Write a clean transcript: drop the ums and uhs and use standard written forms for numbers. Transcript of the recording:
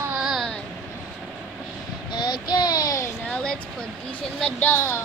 Okay, now let's put these in the dough.